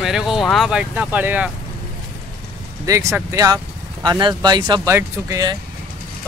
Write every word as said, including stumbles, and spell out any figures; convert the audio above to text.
मेरे को वहाँ बैठना पड़ेगा। देख सकते हैं आप, अनस भाई सब बैठ चुके हैं। तो।